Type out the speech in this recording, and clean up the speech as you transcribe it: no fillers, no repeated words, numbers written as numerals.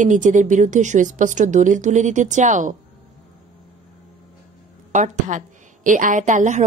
নিজেদের বিরুদ্ধে সুস্পষ্ট দলিল তুলে দিতে চাও? অর্থাৎ এই আয়াতে আল্লাহ।